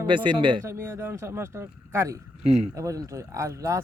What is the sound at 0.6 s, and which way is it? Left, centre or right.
Speech, right.